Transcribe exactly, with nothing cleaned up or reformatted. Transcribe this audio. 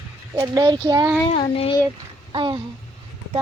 એક ડાયરખી આયા હે અને એક આયા હે. તો.